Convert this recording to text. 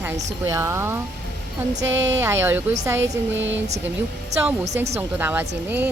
단수고요. 현재 아이 얼굴 사이즈는 지금 6.5cm 정도 나와지는